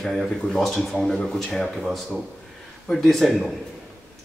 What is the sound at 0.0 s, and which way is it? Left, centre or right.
Speech, centre.